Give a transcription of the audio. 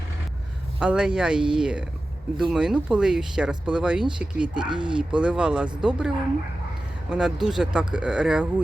Але я її думаю, ну полию ще раз, поливаю інші квіти і її поливала з добривом. Вона дуже так реагує.